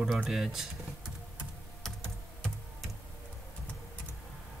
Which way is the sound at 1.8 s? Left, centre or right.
Centre.